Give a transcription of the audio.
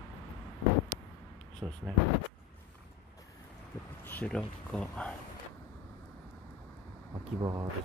そうですね。こちらが秋葉です。